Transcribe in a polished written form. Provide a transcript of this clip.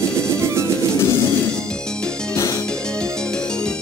(no speech)